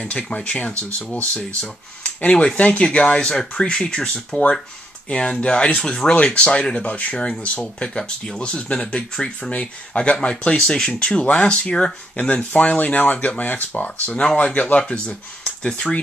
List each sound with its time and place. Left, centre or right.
0.0 s speech: left
12.2 s speech: left
14.0 s speech: left